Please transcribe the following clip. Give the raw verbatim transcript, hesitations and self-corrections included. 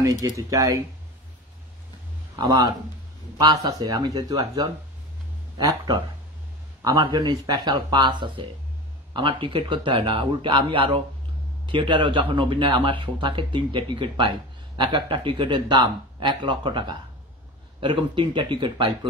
যেতে চাই, আমার পাস আছে, আমি যেহেতু একজন অ্যাক্টর, আমার জন্য স্পেশাল পাস আছে, আমার টিকিট করতে হয় না। উল্টে আমি আরো থিয়েটারেও যখন অভিনয়, আমার শো থাকে তিনটে টিকিট পাই, এক একটা টিকিটের দাম এক লক্ষ টাকা, এরকম তিনটা টিকিট পাই।